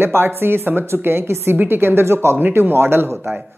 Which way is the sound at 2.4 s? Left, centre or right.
Right.